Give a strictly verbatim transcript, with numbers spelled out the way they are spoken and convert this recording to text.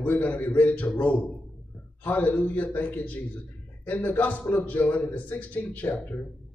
We're gonna be ready to roll. Hallelujah. Thank you, Jesus. In the Gospel of John, in the sixteenth chapter,